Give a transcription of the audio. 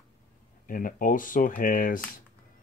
And also has